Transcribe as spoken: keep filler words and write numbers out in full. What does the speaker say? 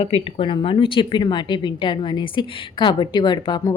పెట్టుకోనమ్మా, నువ్వు చెప్పిన మాటే వింటాను అనేసి. కాబట్టి వాడు పాపం.